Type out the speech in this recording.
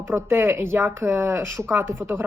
Про те, як шукати фотографії.